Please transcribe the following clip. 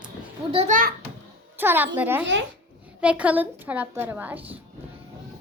Burada da Çorapları ince ve kalın çorapları var.